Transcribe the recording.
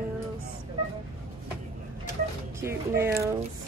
Cute nails.